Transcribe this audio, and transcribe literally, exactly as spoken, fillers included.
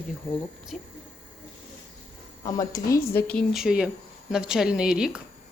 Голубці. А Матвій закінчує навчальний рік.